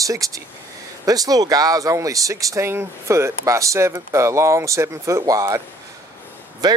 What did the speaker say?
60. This little guy is only 16 foot by 7 long, 7 foot wide. Very